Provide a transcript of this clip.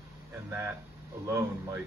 And that alone might